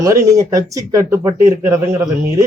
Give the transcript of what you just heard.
மாதிரி நீங்க கட்சி கட்டுப்பட்டு இருக்கிறதுங்கிறத மீறி.